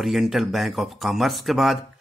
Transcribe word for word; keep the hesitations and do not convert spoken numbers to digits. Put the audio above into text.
Oriental bank of commerce के बाद।